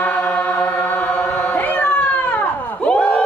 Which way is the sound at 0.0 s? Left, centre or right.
Left.